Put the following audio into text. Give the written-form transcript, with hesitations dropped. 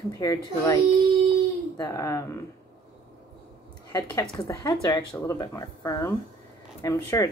Compared to like the head caps, because the heads are actually a little bit more firm. I'm sure.